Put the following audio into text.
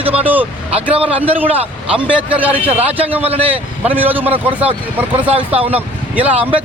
పాటు అగ్రవర్ణులు అందరూ కూడా అంబేద్కర్ గారు ఇచ్చిన రాజ్యాంగం వల్లనే మనం ఈరోజు మనం కొనసాగిస్తూ ఉన్నాం. ఇలా అంబేద్కర్.